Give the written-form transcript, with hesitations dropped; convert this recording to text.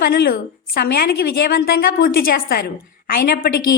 పనులు సమయానికి విజయవంతంగా పూర్తి చేస్తారు. అయినప్పటికీ.